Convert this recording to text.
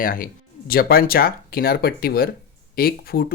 आहे. जपानच्या किनारपट्टीवर 1 फूट.